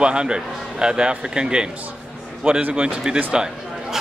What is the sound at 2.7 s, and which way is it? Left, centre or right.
Speech, centre.